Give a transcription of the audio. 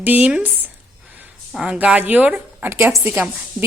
Beans, গাজর আর capsicum.